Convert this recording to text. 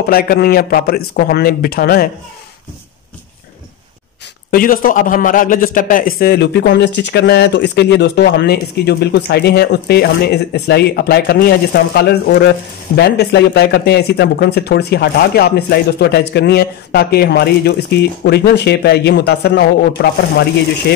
Apply करनी है, proper इसको हमने बिठाना है। तो जी दोस्तों अब हमारा अगला जो स्टेप है, इस लूपी को हमने स्टिच करना है। तो इसके लिए दोस्तों हमने इसकी जो बिल्कुल साइडें हैं उस पर हमने सिलाई अप्लाई करनी है। जिस तरह हम कलर्स और बैंड पे सिलाई अप्लाई करते हैं, इसी तरह बुकरम से थोड़ी सी हटा के आपने सिलाई दोस्तों अटैच करनी है, ताकि हमारी जो इसकी ओरिजिनल शेप है ये मुतासर ना हो और प्रॉपर हमारी ये जो शेप।